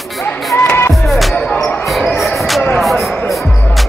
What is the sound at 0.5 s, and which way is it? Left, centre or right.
Music, left.